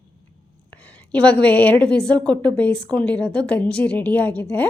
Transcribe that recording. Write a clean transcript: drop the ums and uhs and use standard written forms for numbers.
ಇವಾಗ 2 ವಿಸಲ್ ಕೊಟ್ಟು ಬೇಯಿಸ್ಕೊಂಡಿರೋದು ಗಂಜಿ ರೆಡಿಯಾಗಿದೆ.